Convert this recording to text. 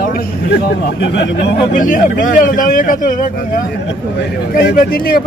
बिल्ली वाला एक तो रखूंगा कहीं पे दिल्ली।